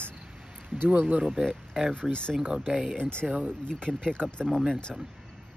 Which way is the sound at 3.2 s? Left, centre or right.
Right.